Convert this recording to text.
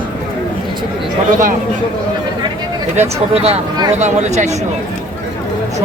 ছোট দাম, এটা ছোট দাম, বড় দাম হলে 400।